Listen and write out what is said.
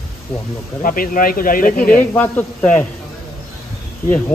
वो हम लोग करें। आप इस लड़ाई को जारी रखेंगे? लेकिन एक बात तो तय है, ये।